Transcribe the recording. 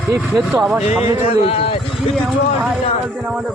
এই ফের তো আবার সামনে চলে এসেছে। আমাদের।